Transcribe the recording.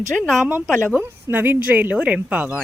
நாமம் பலவும் நவீன்றேலோ ரெம்பாவாய்.